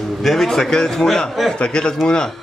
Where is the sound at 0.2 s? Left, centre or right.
Centre; by 2.0 s left.